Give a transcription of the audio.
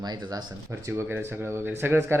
माहीतच असेल. फरशी वगैरे सगळं वगैरे सगळंच करायचं.